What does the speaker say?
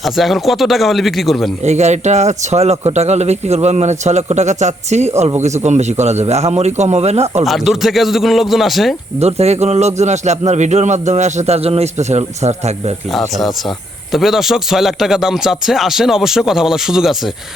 আচ্ছা, এখন কত টাকা হলে বিক্রি করবেন? এই গাড়িটা 6 লক্ষ টাকা হলে বিক্রি করবো আমি, মানে 6 লক্ষ টাকা চাচ্ছি, অল্প কিছু কম বেশি করা যাবে, আহামরি কম হবে না, অল্প কিছু। আর দূর থেকে যদি কোনো লোকজন আসে? দূর থেকে কোনো লোকজন আসলে আপনার ভিডিওর মাধ্যমে আসলে তার জন্য স্পেশাল ছাড় থাকবে আর কি। আচ্ছা আচ্ছা, তো প্রিয় দর্শক, 6 লাখ টাকা দাম চাচ্ছে, আসেন, অবশ্যই কথা বলার সুযোগ আছে।